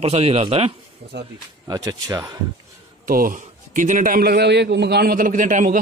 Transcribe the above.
प्रसादी हिलाता है। प्रसादी। अच्छा, तो कितने टाइम लग रहा है ये मकान, मतलब कितने टाइम होगा?